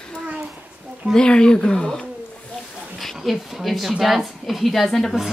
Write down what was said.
There you go. If he does end up with